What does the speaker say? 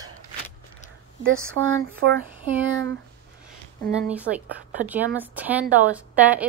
This one for him. And then these like pajamas, $10. That